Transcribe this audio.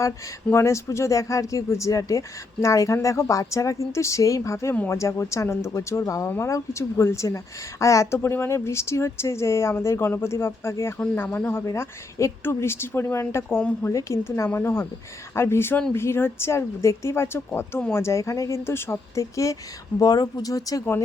আর গণেশ পুজো দেখা আর কি গুজরাটে। আর এখানে দেখো বাচ্চারা কিন্তু সেইভাবে মজা করছে, আনন্দ করছে, ওর বাবা মারাও কিছু বলছে না। আর এত পরিমাণে বৃষ্টি হচ্ছে যে আমাদের গণপতি বাপ্পাকে এখন নামানো হবে না, একটু বৃষ্টির পরিমাণটা কম হলে কিন্তু নামানো হবে। আর ভীষণ ভিড় হচ্ছে, আর দেখতেই পাচ্ছ কত মজা। এখানে কিন্তু সবথেকে বড় পুজো হচ্ছে গণেশ।